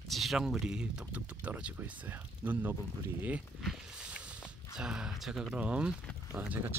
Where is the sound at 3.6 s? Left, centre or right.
Centre.